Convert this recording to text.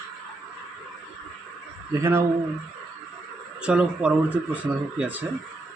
দেখে নাও। চলো পরবর্তী প্রশ্ন দেখো কি আছে।